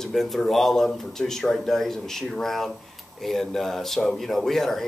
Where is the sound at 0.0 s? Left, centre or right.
Centre.